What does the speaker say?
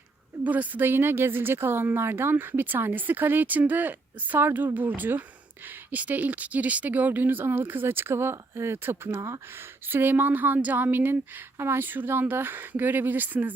Burası da yine gezilecek alanlardan bir tanesi. Kale içinde Sardur Burcu, işte ilk girişte gördüğünüz Analı Kız Açık Hava Tapınağı, Süleyman Han Camii'nin hemen şuradan da görebilirsiniz.